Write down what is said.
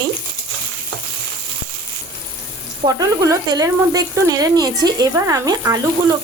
পটলগুলো তেলের মধ্যে একটু নেড়ে নিয়েছি। এবার আমি আলুগুলো।